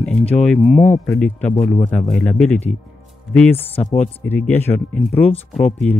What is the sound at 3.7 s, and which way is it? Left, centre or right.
Speech, left.